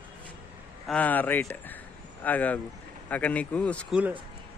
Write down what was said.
Right, ఆగాగు. అక్కడ నీకు స్కూల్.